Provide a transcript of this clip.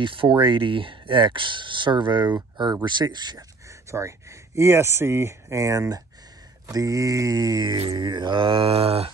480X servo, or receipt, sorry, ESC, and the